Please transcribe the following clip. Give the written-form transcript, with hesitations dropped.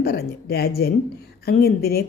പറഞ്ഞു, രാജൻ, അങ്ങെന്തിനെ